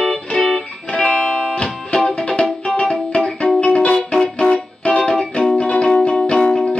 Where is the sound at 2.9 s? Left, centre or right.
Left.